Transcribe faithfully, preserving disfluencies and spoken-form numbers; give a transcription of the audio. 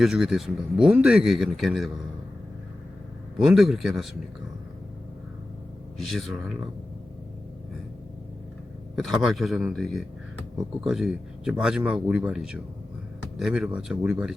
주게 됐습니다. 뭔데 이게 걔네가 뭔데 그렇게 해놨습니까? 이 짓을 하려고. 예? 다 밝혀졌는데 이게 뭐 끝까지 이제 마지막 오리발이죠. 내밀어봤자 오리발이.